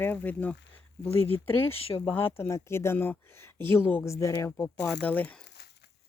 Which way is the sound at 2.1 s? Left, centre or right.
Left.